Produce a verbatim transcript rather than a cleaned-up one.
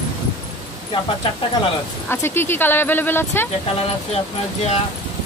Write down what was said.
আপনার চারটা কালার আছে। আচ্ছা, কি কি কালার অ্যাভেলেবেল আছে? এটা কালার আছে আপনার যে।